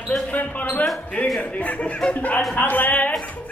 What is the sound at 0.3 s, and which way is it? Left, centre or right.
A man's voice, left.